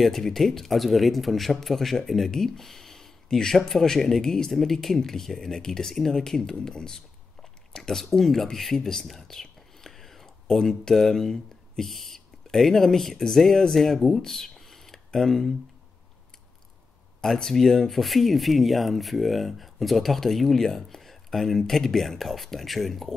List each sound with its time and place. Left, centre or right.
0.0 s speech: centre
7.7 s a sound: centre
8.0 s speech: centre
17.2 s speech: centre